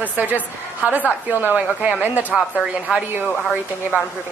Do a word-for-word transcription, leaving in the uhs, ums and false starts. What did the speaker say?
So just how does that feel knowing, okay, I'm in the top thirty, and how do you, how are you thinking about improving?